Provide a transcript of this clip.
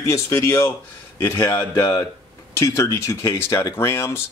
Previous video, it had two 32K static RAMs.